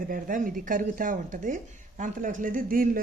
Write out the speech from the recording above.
పెడదాం. ఇది కరుగుతూ ఉంటుంది. అంతలోకి లేదు దీనిలో.